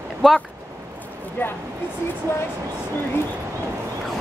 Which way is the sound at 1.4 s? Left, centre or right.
Left.